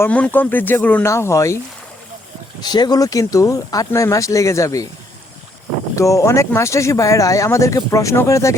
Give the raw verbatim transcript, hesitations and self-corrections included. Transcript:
Hormone complete যেগুলো না হয় সেগুলো কিন্তু আট নয় মাস লেগে যাবে। তো অনেক মাস্টারশি ভাইয়েরাই আমাদেরকে প্রশ্ন করে থাকে।